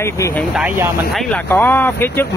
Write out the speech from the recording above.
Thì hiện tại giờ mình thấy là có phía trước.